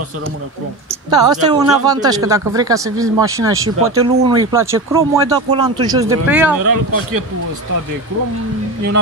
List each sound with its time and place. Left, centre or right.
1.1 s speech: centre